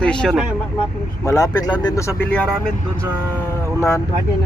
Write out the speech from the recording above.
Station eh. Malapit lang din doon sa bilya namin, doon sa unahan.